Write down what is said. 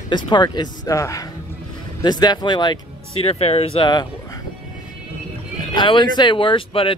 This park is, this is definitely like Cedar Fair's, I wouldn't say worst, but